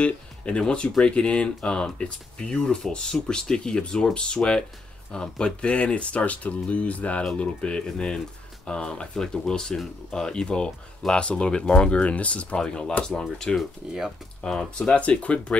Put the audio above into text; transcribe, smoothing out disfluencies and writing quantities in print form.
It, and then once you break it in, it's beautiful, super sticky, absorbs sweat, but then it starts to lose that a little bit, and then I feel like the Wilson Evo lasts a little bit longer, and this is probably going to last longer too. Yep. So that's it. Quick break.